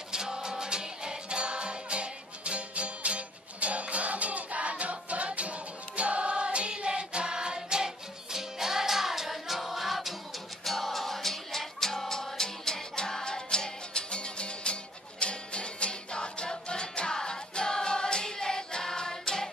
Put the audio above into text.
Florile d'albe, că mămuca n-o făcut, florile d'albe, si tălară n-o avut, florile, florile d'albe. Pe când si toată pătat, florile d'albe.